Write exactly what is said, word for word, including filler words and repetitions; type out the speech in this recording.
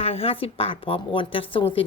ทาง ห้าสิบ บาทพร้อมโอนจัดส่งสิน